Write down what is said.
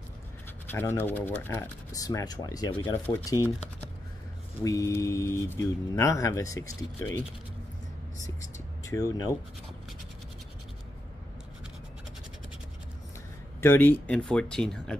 I don't know where we're at smash-wise. Yeah, we got a 14. We do not have a 63. 62, nope. 30 and 14. I